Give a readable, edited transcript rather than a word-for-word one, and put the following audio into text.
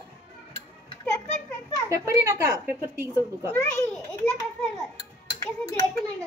Pepper pepper. Pepper नाका, paper तीख जाता तुका. नाही, इतला पेपर. कसं ग्रेव्ही नाही.